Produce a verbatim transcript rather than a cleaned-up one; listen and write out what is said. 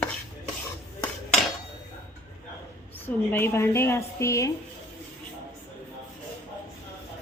सुनबाई भांडे घासतीये.